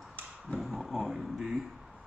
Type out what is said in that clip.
Id.